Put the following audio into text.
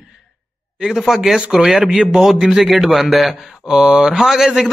एक दफा गैस करो यार, ये बहुत दिन से गेट बंद है। और हाँ गाइस।